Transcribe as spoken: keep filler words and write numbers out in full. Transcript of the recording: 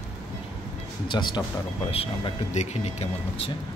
Just after operation আমরা একটু দেখে নিই কেমন হচ্ছে।